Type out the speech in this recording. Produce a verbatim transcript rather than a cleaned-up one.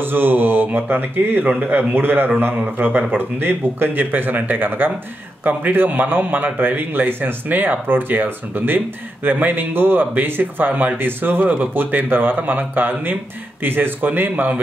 రోజు మొత్తానికి రెండు మూడు వేల రెండు వందల నలభై రూపాయలు పడుతుంది. బుక్ అని చెప్పేసి అంటే కనుక కంప్లీట్గా మనం మన డ్రైవింగ్ లైసెన్స్ని అప్లోడ్ చేయాల్సి ఉంటుంది. Remaining basic formalities పూర్తయిన తర్వాత మనం కార్ని తీసేసుకొని మనం.